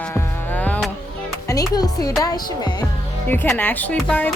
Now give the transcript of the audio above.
าว อันนี้คือซื้อได้ใช่ไหม You can actually buy.